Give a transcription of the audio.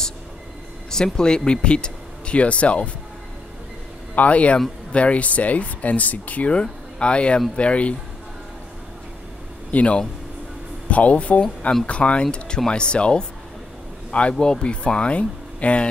Simply repeat to yourself, I am very safe and secure. I am very, powerful. I'm kind to myself. I will be fine. And